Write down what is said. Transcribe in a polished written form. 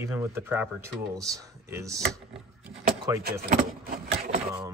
Even with the proper tools is quite difficult.